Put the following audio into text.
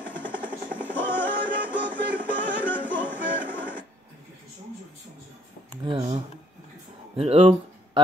Ja. En ook.